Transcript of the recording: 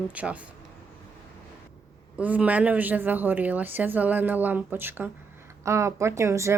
Час. В мене вже загорілася зелена лампочка, а потім вже.